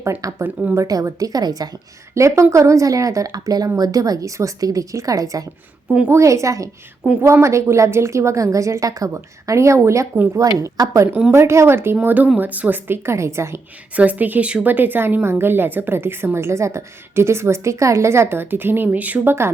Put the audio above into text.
पण आपण उंबरठ्यावरती करायचं आहे. लेपन करून झाल्यानंतर आपल्याला मध्यभागी स्वस्तिक देखील काढायचं आहे. कुंकू घ्यायचं आहे. कुंकवामध्ये गुलाबजल किंवा गंगाजल टाकावं आणि या ओल्या कुंकवाने आपण उंबरठ्यावरती मधोमध स्वस्तिक काढायचं आहे. स्वस्तिक हे शुभतेचं आणि मांगल्याचं प्रतीक समजलं जातं. जिथे स्वस्तिक काढलं जातं तिथे नेहमी शुभ काम.